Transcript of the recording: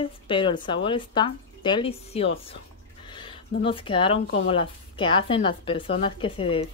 Pero el sabor está delicioso. No nos quedaron como las que hacen las personas que se